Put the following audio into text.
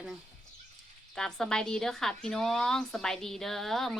กราบสบายดีเด้อค่ะ พี่น้องสบายดีเด้อ